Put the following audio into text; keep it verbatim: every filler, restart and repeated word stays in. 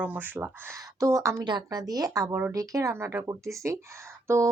মশলা। তো আমি ঢাকনা দিয়ে আবারও ঢেকে রান্নাটা করতেছি। তো।